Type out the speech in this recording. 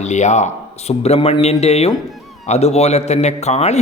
സുബ്രഹ്മണ്യന്റെയും അതുപോലെ തന്നെ കാളി.